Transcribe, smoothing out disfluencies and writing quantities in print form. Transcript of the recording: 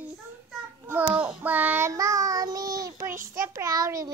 Well, my mommy, so proud of me.